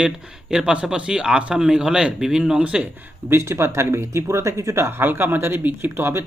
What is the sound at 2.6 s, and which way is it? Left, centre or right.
Speech, right.